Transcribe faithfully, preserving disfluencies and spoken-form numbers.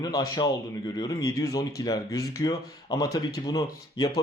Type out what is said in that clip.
aşağı olduğunu görüyorum. yedi yüz on ikiler gözüküyor. Ama tabii ki bunu yapabilirim.